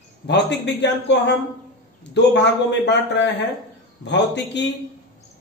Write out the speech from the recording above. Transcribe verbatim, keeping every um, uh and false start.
भौतिक विज्ञान को हम दो भागों में बांट रहे हैं, भौतिकी।